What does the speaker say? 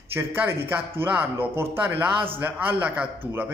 Cercare di catturarlo, portare la ASL alla cattura.